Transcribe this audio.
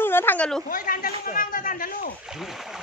ꯊꯥꯡꯒꯠꯂꯨ꯫ ꯍꯣꯏ, ꯊꯥꯡꯒꯠꯂꯨ, ꯃꯃꯥꯡꯗ ꯊꯥꯡꯒꯠꯂꯨ꯫